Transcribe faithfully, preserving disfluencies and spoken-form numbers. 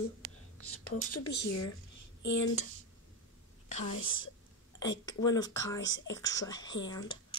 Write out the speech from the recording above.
Supposed to be here, and Kai's, like one of Kai's extra hand.